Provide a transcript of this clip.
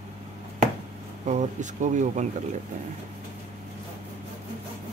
और इसको भी ओपन कर लेते हैं।